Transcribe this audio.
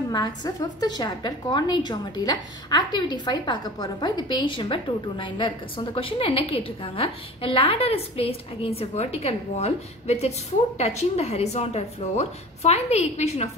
Maths fifth chapter coordinate ஜியோமெட்ரியில் activity 5 பார்க்க போகிறப்ப இது page number 229 இருக்குது. So அந்த question என்ன கேட்டிருக்காங்க? A ladder is placed against a vertical wall with its foot touching the horizontal floor. Find the equation of